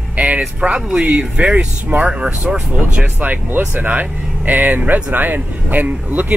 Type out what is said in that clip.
And is probably very smart and resourceful, just like Melissa and I, and Redz and I, and looking